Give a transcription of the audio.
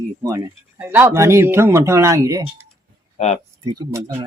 อีกงวดนี่ ให้เล่า วันนี้ทั้งบนทั้งล่างอีกเด้ ครับ ถือทั้งบนทั้งล่าง